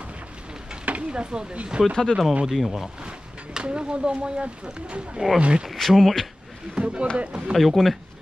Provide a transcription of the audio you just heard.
いいだそうです。これ立てたままでいいのかな。死ぬほど重いやつ。おい、めっちゃ重い。横で。あ、横ね。